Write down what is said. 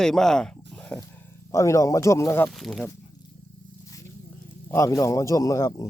ยมา พาพี่น้องมาชมนะครับนี่ครับ พาพี่น้องมาชมนะครับ